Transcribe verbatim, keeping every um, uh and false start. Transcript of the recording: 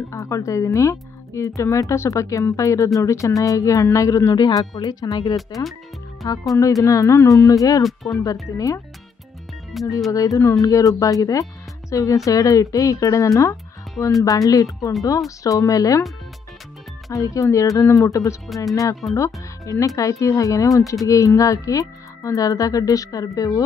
ಹಾಕ್ಕೊಳ್ತಾಯಿದ್ದೀನಿ. ಈ ಟೊಮೆಟೊ ಸ್ವಲ್ಪ ಕೆಂಪಾಗಿರೋದು ನೋಡಿ, ಚೆನ್ನಾಗಿ ಹಣ್ಣಾಗಿರೋದು ನೋಡಿ ಹಾಕ್ಕೊಳ್ಳಿ, ಚೆನ್ನಾಗಿರುತ್ತೆ. ಹಾಕ್ಕೊಂಡು ಇದನ್ನು ನಾನು ನುಣ್ಣಗೆ ರುಬ್ಕೊಂಡು ಬರ್ತೀನಿ. ನೋಡಿ, ಇವಾಗ ಇದು ನುಣ್ಣಗೆ ರುಬ್ಬಾಗಿದೆ. ಸೊ ಇವಾಗ ಸೈಡಲ್ಲಿ ಇಟ್ಟು ಈ ಕಡೆ ನಾನು ಒಂದು ಬಾಣಲಿ ಇಟ್ಕೊಂಡು ಸ್ಟವ್ ಮೇಲೆ ಅದಕ್ಕೆ ಒಂದು ಎರಡರಿಂದ ಮೂರು ಟೇಬಲ್ ಸ್ಪೂನ್ ಎಣ್ಣೆ ಹಾಕ್ಕೊಂಡು, ಎಣ್ಣೆ ಕಾಯ್ತಿದ್ದ ಹಾಗೆಯೇ ಒಂದು ಚಿಟಿಕೆ ಹಿಂಗೆ ಹಾಕಿ ಒಂದು ಅರ್ಧ ಕಡ್ಡಿಯಷ್ಟು ಕರಿಬೇವು.